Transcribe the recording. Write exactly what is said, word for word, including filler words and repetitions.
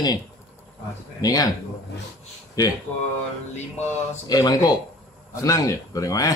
Ni. Ni kan? Okey. Pukul lima. Eh, mangkuk. Senang je. Kau tengok eh.